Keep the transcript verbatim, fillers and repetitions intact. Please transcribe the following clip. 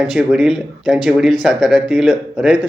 त्यांचे वडील त्यांचे वडील साताऱ्यातील रयत.